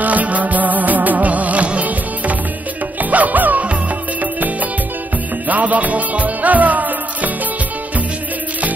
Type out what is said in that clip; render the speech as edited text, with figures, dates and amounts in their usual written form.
Nada. Nada, compadre, nada.